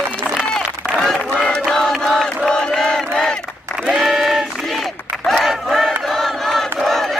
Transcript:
Berxwedana Colemêrg! Bijî berxwedana.